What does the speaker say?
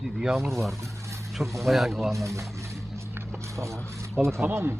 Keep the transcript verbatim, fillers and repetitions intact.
Yağmur vardı. Çok bayağı o anlamda. Tamam. Balık Tamam mı?